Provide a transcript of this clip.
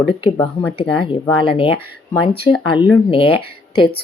కొడుక్కి బహుమతిగా ఇవ్వాలని, మంచి అల్లుణ్ణి తెచ్చు.